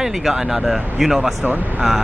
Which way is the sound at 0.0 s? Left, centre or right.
Centre.